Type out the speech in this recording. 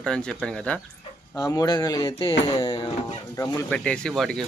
అని చెప్పాను కదా, ఆ 3 ఎకరాలకి అయితే డ్రమ్ములు పెట్టేసి వాటికి.